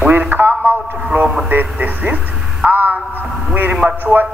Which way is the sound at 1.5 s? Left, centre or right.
Right.